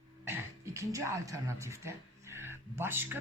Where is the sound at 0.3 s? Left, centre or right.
Centre.